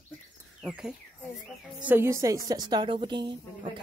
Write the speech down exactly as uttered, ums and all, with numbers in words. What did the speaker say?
Okay. So you say start over again? Okay.